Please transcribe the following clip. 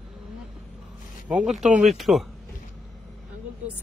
Монгол дуу мэдэх үү? Монгол дуу.